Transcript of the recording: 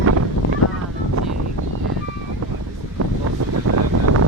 Ale pięknie.